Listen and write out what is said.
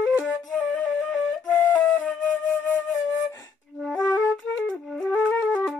(no speech)